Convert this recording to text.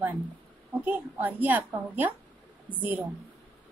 1, okay, और ये आपका हो गया 0।